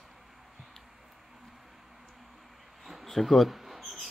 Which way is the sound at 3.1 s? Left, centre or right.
Centre.